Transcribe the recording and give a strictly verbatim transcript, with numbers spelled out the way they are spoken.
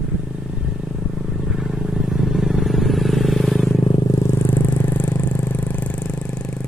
(no speech)